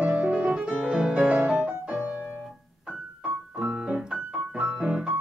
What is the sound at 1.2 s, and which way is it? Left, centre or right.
Music, right.